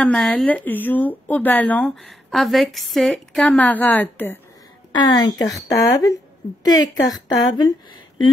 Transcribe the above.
Jamal joue au ballon avec ses camarades. Un cartable, des cartables.